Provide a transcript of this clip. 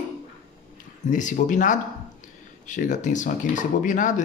Nesse bobinado, chega a tensão aqui nesse bobinado.